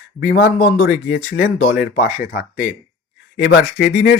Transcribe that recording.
বিমানবন্দরে গিয়েছিলেন দলের পাশে থাকতে। এবার সেদিনের